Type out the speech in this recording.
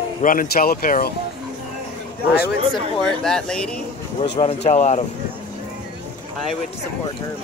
Run and Tell Apparel. I would support that lady. Where's Run and Tell out of? I would support her.